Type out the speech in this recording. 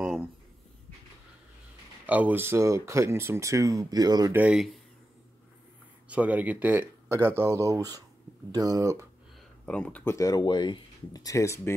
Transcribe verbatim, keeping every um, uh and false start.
Um, I was uh, cutting some tube the other day, so I gotta get that. I got all those done up. I don't put that away. The test bench.